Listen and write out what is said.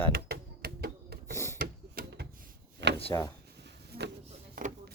Yan. Yan siya.